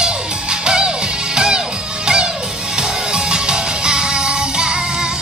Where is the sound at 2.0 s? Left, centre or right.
Centre.